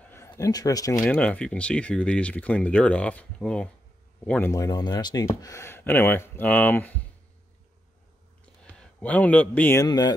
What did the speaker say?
Interestingly enough, you can see through these if you clean the dirt off. A little warning light on that. That's neat. Anyway, wound up being that